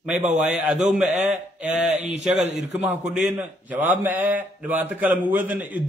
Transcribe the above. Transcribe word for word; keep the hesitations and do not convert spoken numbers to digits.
Mayba waaye adow ma ee inshagada irkamaha ku dhiina, shabaab ma ee, dhibaato kale ma wadana.